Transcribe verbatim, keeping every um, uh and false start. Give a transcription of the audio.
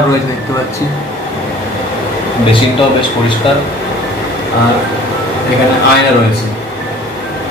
রয়েছে দেখতে পাচ্ছি, বেসিনটাও বেশ পরিষ্কার। আর এখানে আয়না রয়েছে।